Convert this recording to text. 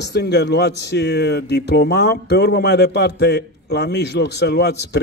Stângă luați diploma, pe urmă mai departe la mijloc să luați.